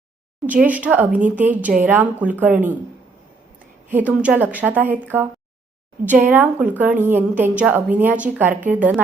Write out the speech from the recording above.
ज्येष्ठ अभिनेते जयराम कुलकर्णी हे तुमच्या लक्षात आहेत का? जयराम कुलकर्णी यांनी त्यांच्या अभिनयाची कारकीर्द.